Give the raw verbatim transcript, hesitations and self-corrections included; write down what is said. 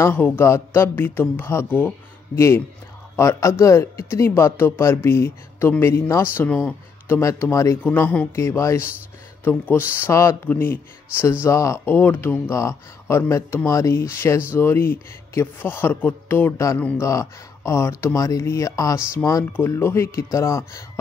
होगा तब भी तुम भागोगे। और अगर इतनी बातों पर भी तुम मेरी ना सुनो तो मैं तुम्हारे गुनाहों के बायस तुमको सात गुनी सज़ा और दूंगा और मैं तुम्हारी शहज़ोरी के फ़ख्र को तोड़ डालूंगा और तुम्हारे लिए आसमान को लोहे की तरह।